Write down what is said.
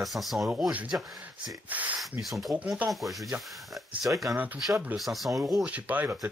À 500 euros, je veux dire, mais ils sont trop contents, quoi. Je veux dire, c'est vrai qu'un intouchable, 500 euros, je sais pas, il va peut-être